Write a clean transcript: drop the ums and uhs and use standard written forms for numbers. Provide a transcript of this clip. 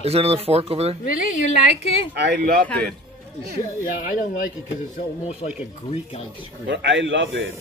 Is there another fork over there? Really? You like it? I loved it. Yeah, I don't like it because it's almost like a Greek ice cream. But I love it.